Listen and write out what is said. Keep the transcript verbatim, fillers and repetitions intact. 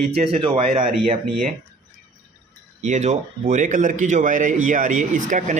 नीचे से जो वायर आ रही है अपनी, ये ये जो भूरे कलर की जो वायर है ये आ रही है, इसका कनेक्शन।